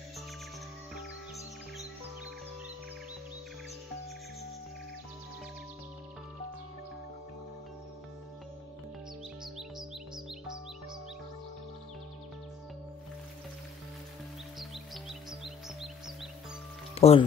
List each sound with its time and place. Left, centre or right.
9.4 s music: centre
14.6 s music: centre
16.9 s music: centre